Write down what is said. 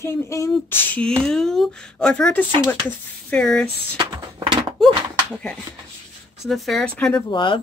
Came into, oh, I forgot to see what the Fairest, woo, okay. So the Fairest Kind of Love.